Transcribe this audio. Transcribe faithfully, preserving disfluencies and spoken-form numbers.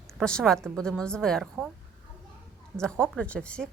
Прошивати будемо зверху, захоплюючи всі.